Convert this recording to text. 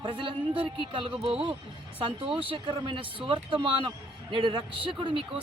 ప్రజలందరికీ కలుగబోవు సంతోషకరమైన సువర్తమానం నేడు రక్షకుడు మీకోసం.